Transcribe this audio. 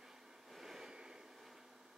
(no speech)